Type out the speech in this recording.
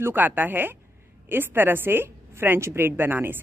Look आता है इस तरह से फ्रेंच ब्रेड बनाने से।